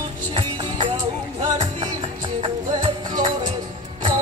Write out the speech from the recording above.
Noche y día un jardín lleno de flores.